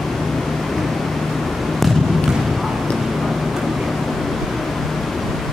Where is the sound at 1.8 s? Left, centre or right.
Centre.